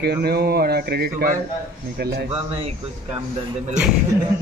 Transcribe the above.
क्यों credit card निकला है। सुबह में ही कुछ काम धंधे में।